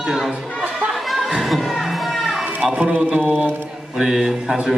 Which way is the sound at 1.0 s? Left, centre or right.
Centre.